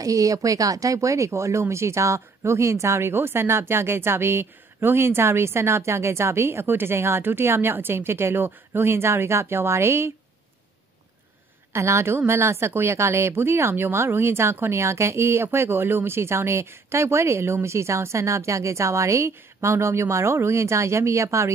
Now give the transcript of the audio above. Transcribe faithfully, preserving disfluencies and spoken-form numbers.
A A အဖွဲ့က တိုက်ပွဲတွေကို အလိုမရှိကြောင်း ရိုဟင်ဂျာတွေကို ဆန္ဒပြခဲ့ကြပြီး ရိုဟင်ဂျာတွေ ဆန္ဒပြခဲ့ကြပြီး အခုတစ်ကြိမ်ဟာ ဒုတိယမြောက်အကြိမ်ဖြစ်တယ်လို့ ရိုဟင်ဂျာတွေက ပြောပါတယ်။ အလားတူ မတ်လဆယ့်ကိုးရက်ကလည်း ဘူးသီးတောင်မြို့မှာ ရိုဟင်ဂျာကိုးရာခန့် A A အဖွဲ့ကို အလိုမရှိကြောင်းနဲ့ တိုက်ပွဲတွေ အလိုမရှိကြောင်း ဆန္ဒပြခဲ့ကြပါတယ်။ မောင်တော်မြို့မှာတော့ ရိုဟင်ဂျာရပ်မိရပ်ဖတွေ